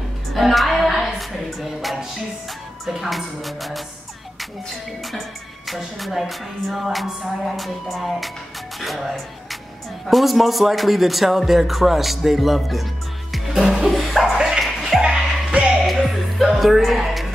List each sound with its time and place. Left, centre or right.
0.3 s music: centre
2.8 s a man's voice: centre
5.7 s a man's voice: centre
13.5 s music: centre
15.0 s music: right
15.8 s music: centre